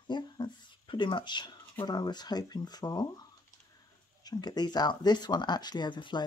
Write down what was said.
Yeah, that's pretty much what I was hoping for. Try and get these out. This one actually overflowed.